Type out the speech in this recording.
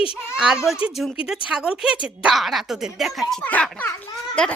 আর বলছি ঝুমকিদের ছাগল খেয়েছে, দাঁড়া তোদের দেখাচ্ছি, দাঁড়া দাঁড়া।